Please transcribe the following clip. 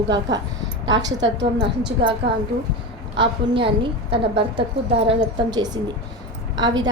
గాక, రాక్షసత్వం నశించుగాక అంటూ ఆ పుణ్యాన్ని తన భర్తకు ధారాదత్తం చేసింది. ఆ విధంగా.